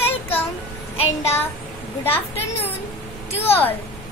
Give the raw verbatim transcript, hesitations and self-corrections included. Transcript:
Welcome and a good afternoon to all.